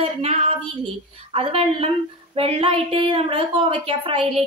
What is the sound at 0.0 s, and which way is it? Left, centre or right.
Child singing, right.